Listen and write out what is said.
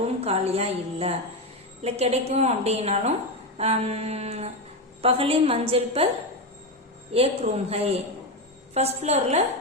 Room காலியாக இல்லை. இல்லை கிடைக்கும் அப்படின்னாலும் பகலி மஞ்சில் பர் ஏக் ரூம் ஹை, ஃபர்ஸ்ட் ஃப்ளோரில்.